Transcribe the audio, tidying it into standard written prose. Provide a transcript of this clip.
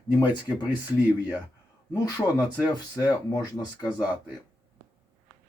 Німецьке прислів'я. Ну, що на це все можна сказати?